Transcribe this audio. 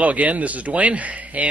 Hello again, this is Dwayne,